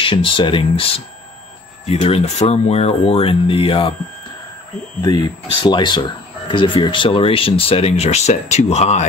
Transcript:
Settings, either in the firmware or in the slicer. Because if your acceleration settings are set too high,